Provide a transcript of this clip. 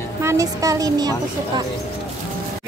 Manis sekali nih, aku suka.